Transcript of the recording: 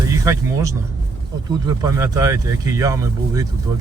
Їхати можна. Отут ви пам'ятаєте, які ями були тут.